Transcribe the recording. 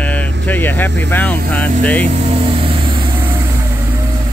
Tell you happy Valentine's Day.